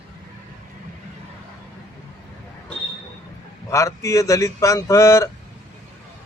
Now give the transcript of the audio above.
भारतीय दलित पॅन्थर.